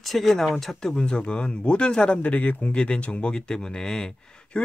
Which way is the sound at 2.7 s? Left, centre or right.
Left.